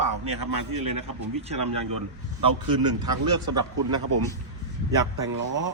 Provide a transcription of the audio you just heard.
ปล่าเนี่ยครับมาที่เลยนะครับผมวิเชียรยางยนต์เราคือหนึ่งทางเลือกสำหรับคุณนะครับผม อยากแต่งล้อ